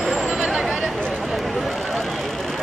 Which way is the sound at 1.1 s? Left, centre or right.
Centre.